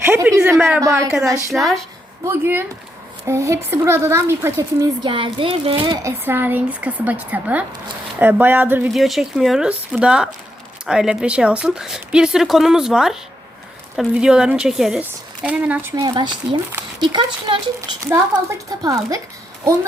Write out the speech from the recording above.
Hepinize merhaba arkadaşlar. Bugün Hepsiburada'dan bir paketimiz geldi ve Esrarengiz Kasaba kitabı. Bayağıdır video çekmiyoruz. Bu da öyle bir şey olsun. Bir sürü konumuz var. Tabii videolarını çekeriz. Ben hemen açmaya başlayayım. Birkaç gün önce daha fazla kitap aldık.